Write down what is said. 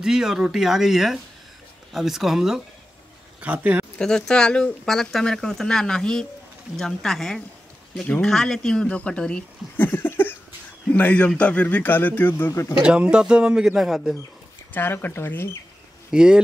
जी और रोटी आ गई है, अब इसको हम लोग खाते हैं। तो दोस्तों आलू पालक तो मेरे को उतना नहीं जमता है, लेकिन खा लेती हूँ 2 कटोरी। नहीं जमता फिर भी खा लेती हूँ 2 कटोरी। जमता तो मम्मी कितना खाते हो? 4 कटोरी। ये।